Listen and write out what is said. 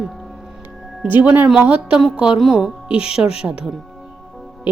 জীবনের মহত্তম কর্ম ঈশ্বর সাধন।